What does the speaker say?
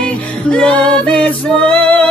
Love is